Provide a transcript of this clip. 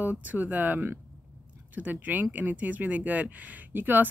To the drink, and it tastes really good. You could also